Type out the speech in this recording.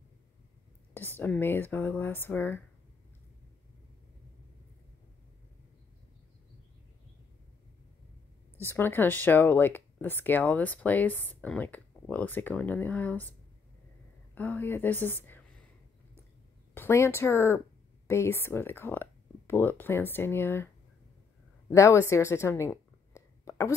Just amazed by the glassware. Just want to kind of show like the scale of this place and like what looks like going down the aisles. Oh yeah, there's this planter base, what do they call it? Bullet plant stand, yeah. That was seriously tempting. I was